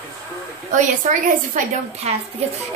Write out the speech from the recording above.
Oh yeah, sorry guys if I don't pass, because